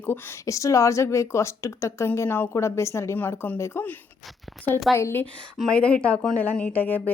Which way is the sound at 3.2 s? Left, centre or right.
Left.